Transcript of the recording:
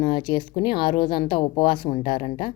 చేసుకుని ఆ రోజంతా ఉపవాసం ఉంటారంట.